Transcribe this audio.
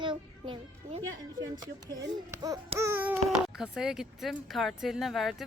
Yeah, and if you enter your PIN. Kasaya gittim, kartı eline verdim.